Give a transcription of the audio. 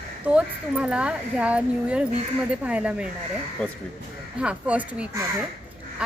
तोच तुम्हाला ह्या न्यू इयर वीकमध्ये पाहायला मिळणार आहे. First week. हां, फर्स्ट वीकमध्ये.